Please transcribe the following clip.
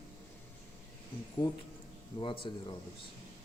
Кут 20 градусів.